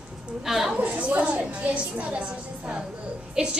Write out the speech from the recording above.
Yeah, she told us it's just how it looks. It's